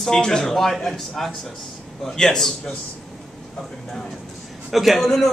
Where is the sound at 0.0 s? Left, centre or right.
Centre.